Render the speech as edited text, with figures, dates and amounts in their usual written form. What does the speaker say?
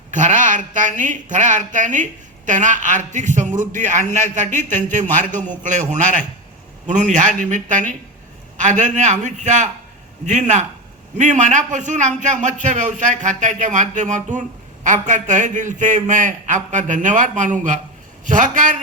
खऱ्या अर्थाने त्यांना आर्थिक समृद्धी आणण्यासाठी त्यांचे मार्ग मोकळे होणार आहे. म्हणून ह्या निमित्ताने आदरणीय अमित शहाजींना मी मनापासून आमच्या मत्स्य व्यवसाय खात्याच्या माध्यमातून आपका तहे दिल से मैं आपका धन्यवाद मानूंगा. सहकार.